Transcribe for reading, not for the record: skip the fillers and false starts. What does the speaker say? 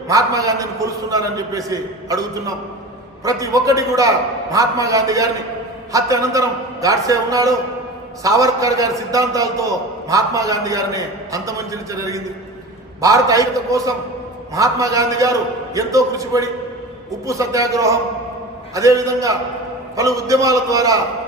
మహాత్మా గాంధీని కొలుస్తున్నారని చెప్పేసి అడుగుతున్నాం. ప్రతి ఒక్కటి కూడా మహాత్మా గాంధీ గారిని హత్య అనంతరం గాడ్సే ఉన్నాడు, సావర్కర్ గారి సిద్ధాంతాలతో మహాత్మా గాంధీ గారిని అంతమొందించడం జరిగింది. భారత ఐక్యత కోసం మహాత్మా గాంధీ గారు ఎంతో కృషిపడి ఉప్పు సత్యాగ్రహం, అదేవిధంగా పలు ఉద్యమాల ద్వారా.